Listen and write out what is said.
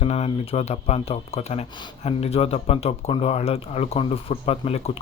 ನಾನು ನಿಜವಾದ ಅಪ್ಪ ಅಂತ ಒಪ್ಕೋತಾನೆ. ನಿಜವಾದ ಅಪ್ಪ ಅಂತ ಒಪ್ಕೊಂಡು ಅಳ್ಕೊಂಡು ಫುಟ್ಪಾತ್ ಮೇಲೆ.